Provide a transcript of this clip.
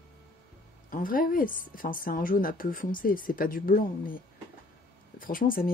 En vrai, ouais, enfin, c'est un jaune un peu foncé, c'est pas du blanc, mais franchement, ça met